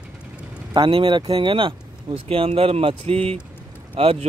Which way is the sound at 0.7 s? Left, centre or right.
Right.